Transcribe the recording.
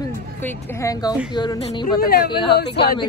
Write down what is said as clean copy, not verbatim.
कोई है गांव की और उन्हें नहीं पता था कि यहाँ पे क्या मिलता।